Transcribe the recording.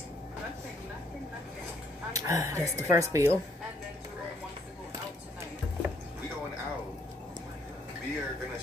Nothing, nothing, nothing. That's the first bill. And then Jerome wants to go out tonight. We going out. We are gonna.